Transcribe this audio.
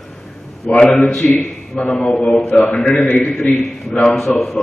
వాళ్ళ నుంచి మనం about 183 grams of.